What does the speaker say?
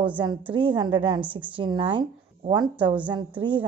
1369, 13.